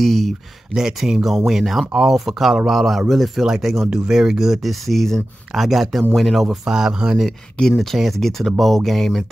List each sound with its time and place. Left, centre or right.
0.0 s speech: centre
0.7 s speech: centre
3.9 s speech: centre
4.6 s speech: centre
5.5 s speech: centre
6.6 s speech: centre
7.6 s speech: left
8.2 s speech: centre